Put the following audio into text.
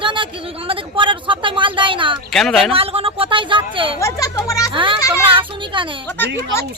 আমাদের পরের সপ্তাহে মাল দেয় না। কেন দেয় না? মালগুলো কোথায় যাচ্ছে? হ্যাঁ, তোমরা আসুনি কেন?